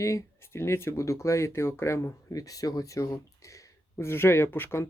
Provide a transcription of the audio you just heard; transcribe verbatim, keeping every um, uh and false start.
І стільницю буду клеїти окремо від всього цього. Вже я пошкантував.